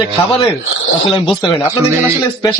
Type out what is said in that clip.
খাবারের আসলে আমি বুঝতে পারি না আপনাদের এখানে আসলে স্পেশাল।